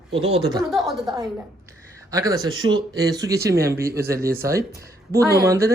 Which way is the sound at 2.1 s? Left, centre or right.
Centre.